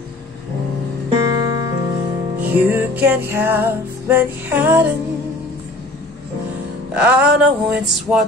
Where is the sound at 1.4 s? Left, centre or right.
Centre.